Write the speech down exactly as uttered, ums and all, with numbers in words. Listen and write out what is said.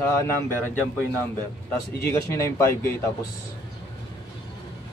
Sa number, andyan po yung number. Tapos i-gcash nyo na yung five K, tapos.